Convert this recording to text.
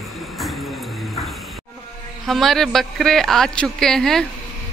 हमारे बकरे आ चुके हैं।